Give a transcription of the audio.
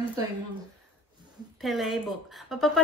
Pele book.